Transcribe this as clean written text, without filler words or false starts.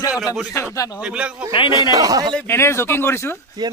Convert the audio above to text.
নাই নাই নাই, এনে জকিং কৰিছো।